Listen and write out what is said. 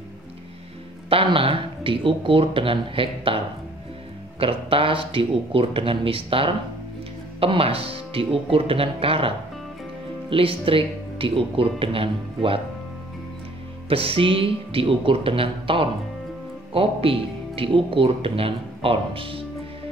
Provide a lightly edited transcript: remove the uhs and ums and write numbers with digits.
Tanah diukur dengan hektar, kertas diukur dengan mistar, emas diukur dengan karat, listrik diukur dengan watt, besi diukur dengan ton, kopi diukur dengan ons.